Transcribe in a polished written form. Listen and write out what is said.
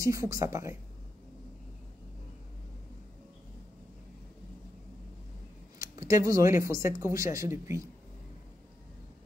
Fou que ça paraît. Peut-être vous aurez les fossettes que vous cherchez depuis.